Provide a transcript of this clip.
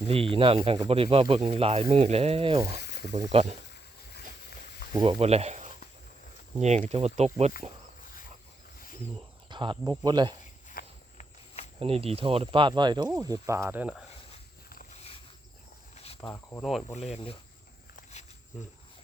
ลี่น้ำหยังก็บ่ได้มาเบิ่งหลายมื้อแล้ว ไปเบิ่งก่อน หัวเบิดเลย แยงก็จะว่าตกเบิด ขาดบกเบิดเลย อันนี้ดีท่อได้ปาดไว้ โอ้ เห็นปลาได้น่ะ ปลาค่อน้อยบ่แล่นอยู่